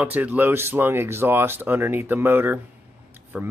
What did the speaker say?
Mounted low slung exhaust underneath the motor for